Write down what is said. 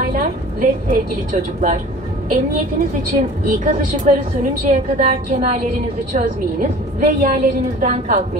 Ve sevgili çocuklar, emniyetiniz için ikaz ışıkları sönünceye kadar kemerlerinizi çözmeyiniz ve yerlerinizden kalkmayınız.